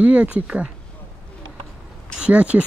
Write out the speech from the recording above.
Энергетика, всяческие.